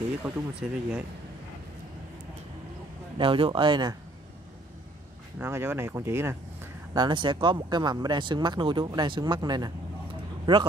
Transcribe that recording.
Chỉ cô chú mình xem cho dễ. Đâu chú, ở đây nè. Nó cái chỗ này con chỉ nè, là nó sẽ có một cái mầm nó đang sưng mắt nữa cô chú, nó đang sưng mắt đây nè. Rất là.